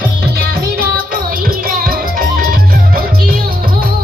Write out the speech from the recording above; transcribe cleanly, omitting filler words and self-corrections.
আমরা বৈরাগী। ও কি ও।